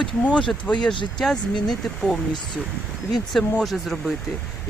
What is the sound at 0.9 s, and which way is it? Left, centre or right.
Speech, centre.